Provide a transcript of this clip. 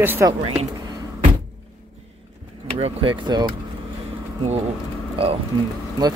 Just felt rain. Real quick though. We'll, oh, look.